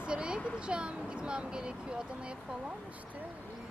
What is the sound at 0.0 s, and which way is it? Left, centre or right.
Speech, right.